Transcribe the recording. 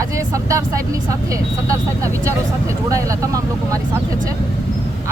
આજે સરદાર સાહેબની સાથે, સરદાર સાહેબના વિચારો સાથે જોડાયેલા તમામ લોકો મારી સાથે છે.